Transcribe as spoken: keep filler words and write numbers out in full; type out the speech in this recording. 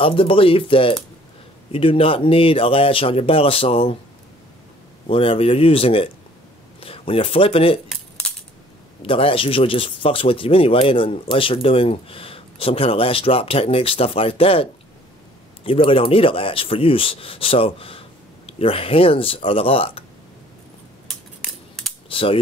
Of the belief that you do not need a latch on your balisong whenever you're using it. When you're flipping it, the latch usually just fucks with you anyway, and unless you're doing some kind of latch drop technique, stuff like that, you really don't need a latch for use. So your hands are the lock. So you